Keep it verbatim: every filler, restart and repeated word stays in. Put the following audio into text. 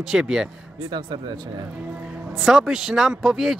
Ciebie. Witam serdecznie. Co byś nam powiedział?